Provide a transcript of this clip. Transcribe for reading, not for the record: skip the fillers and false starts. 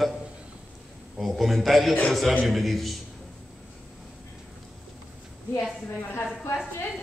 O comentario, todos serán bienvenidos. Yes, if anyone has a question.